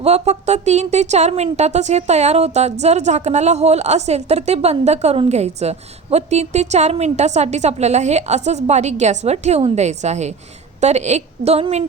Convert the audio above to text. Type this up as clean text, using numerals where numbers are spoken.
व फक्त 3 ते 4 मिनिटातच हे तयार होतात. जर झाकणाला होल असेल तर ते बंद करून घ्यायचं व 3 ते 4 मिनिटासाठीच आपल्याला हे असंच बारीक गॅसवर ठेवून द्यायचं आहे. तर 1-2 मिनिट.